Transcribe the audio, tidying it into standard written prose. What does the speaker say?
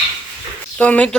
તો મિત્રો.